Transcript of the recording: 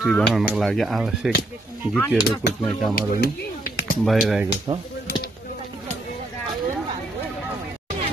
बनाउनको लागि आवश्यक गिटीहरू कुट्ने कामहरू पनि भइरहेको छ।